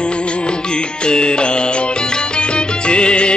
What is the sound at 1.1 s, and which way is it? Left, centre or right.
Music, left.